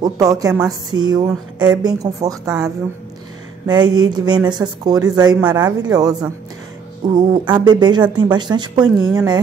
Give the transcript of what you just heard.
O toque é macio, é bem confortável, né? E ele vem nessas cores aí maravilhosa. A bebê já tem bastante paninho, né?